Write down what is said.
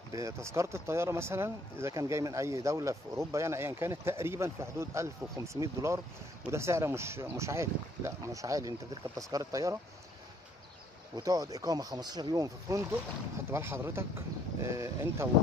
بتذكره الطيارة مثلا إذا كان جاي من اي دولة في أوروبا يعني ايا كانت، تقريبا في حدود 1500 دولار، وده سعر مش عالي، لا مش عالي. انت بتركب تذكره طيارة وتقعد اقامه 15 يوم في فندق، خدت بال حضرتك، انت.